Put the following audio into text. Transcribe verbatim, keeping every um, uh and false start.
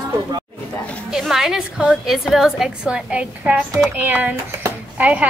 It, mine is called Isabel's Excellent Egg Cracker, and I have.